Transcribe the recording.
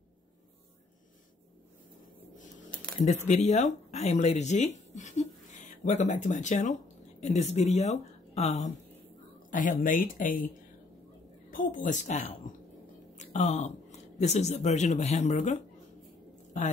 In this video, I am Lady G. Welcome back to my channel. In this video, I have made a po'boy style. This is a version of a hamburger. I